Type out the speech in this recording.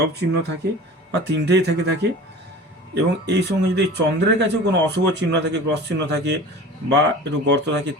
চিহ্ন থাকে বা তিনটেই থাকে, এবং এই সঙ্গে যদি চন্দ্রের কাছে কোনো অশুভ চিহ্ন থাকে, ক্রস চিহ্ন থাকে বা একটু গর্ত থাকে।